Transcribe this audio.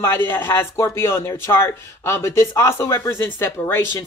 Somebody that has Scorpio in their chart, but this also represents separation.